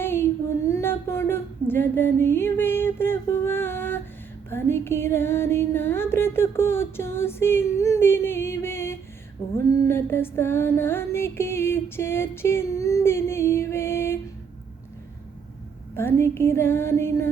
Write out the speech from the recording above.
ఉన్నప్పుడు జత నీవే ప్రభువా. పనికిరాని నా బ్రతుకు చూసింది నీవే, ఉన్నత స్థానానికి చేర్చింది నీవే. పనికిరాని నా.